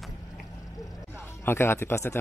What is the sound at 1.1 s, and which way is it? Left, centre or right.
Speech, left.